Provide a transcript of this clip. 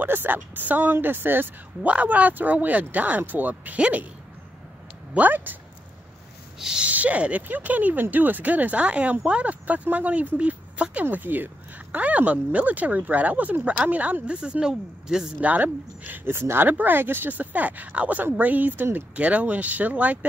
What is that song that says, why would I throw away a dime for a penny? What? Shit, if you can't even do as good as I am, why the fuck am I going to even be fucking with you? I am a military brat. I wasn't, I mean, I'm, this is no, this is not a, it's not a brag, it's just a fact. I wasn't raised in the ghetto and shit like that.